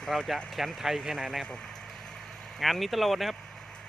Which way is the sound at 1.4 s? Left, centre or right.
Centre.